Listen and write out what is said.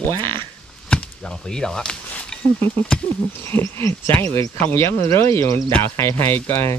Quá. Gần phỉ rồi á. Sáng thì không dám rới gì mà đào hai hai coi.